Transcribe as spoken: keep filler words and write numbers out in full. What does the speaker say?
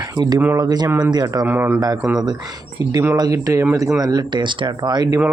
ഇടിമുളക് ചമ്മന്തി കേട്ടോ നമ്മൾ ഉണ്ടാക്കുന്നത്. ഇടിമുളക് ഇട്ട് കഴിയുമ്പോഴത്തേക്ക് നല്ല ടേസ്റ്റാട്ടോ. ആ ഇടിമുളക്.